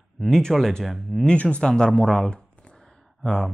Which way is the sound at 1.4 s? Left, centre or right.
Left.